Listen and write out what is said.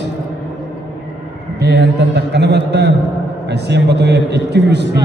Биэһэнтэн тахханы барда. Айсен Батуев 201.